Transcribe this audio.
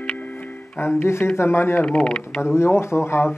And this is the manual mode, but we also have